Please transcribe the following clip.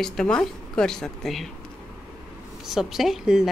इस्तेमाल कर सकते हैं। सबसे।